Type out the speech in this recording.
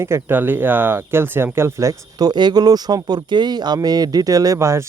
একটা ক্যালসিয়াম ক্যালফ্লেক্স। তো এগুলো সম্পর্কেই আমি ডিটেলে ভাইয়ের